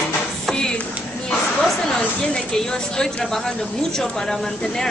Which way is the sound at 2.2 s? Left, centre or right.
Centre.